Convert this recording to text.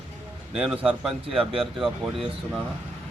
నేను సర్పంచ్ అభ్యర్థిగా పోటీ చేస్తున్నాను.